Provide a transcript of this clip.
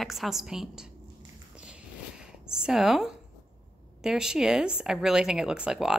Hexhouse paint. So there she is. I really think it looks like water.